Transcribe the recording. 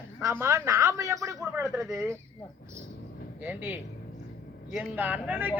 ஆமா, நாம எப்படி குடும்பம் நடத்துறது? ஏண்டி, எங்க அண்ணனுக்கு.